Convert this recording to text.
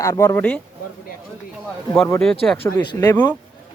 আর বরবটি? বরবটি হচ্ছে 120। লেবু?